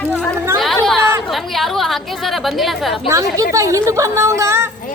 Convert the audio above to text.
ಯಾರು ನಮ್ಗೆ ಯಾರು ಹಾಕಿವ್ ಸರ್, ಬಂದಿಲ್ಲ ಸರ್. ನಮ್ಗಿಂತ ಹಿಂದ್ ಬಂದವಂಗ.